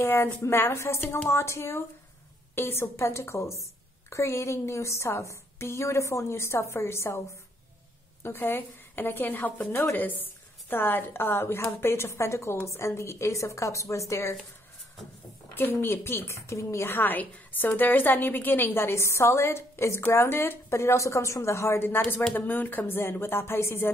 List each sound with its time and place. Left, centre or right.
0.1 s a woman's voice: left
8.2 s a woman's voice: left
15.5 s a woman's voice: left
16.9 s a woman's voice: left